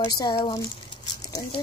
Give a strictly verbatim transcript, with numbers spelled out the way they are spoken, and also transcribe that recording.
So, um,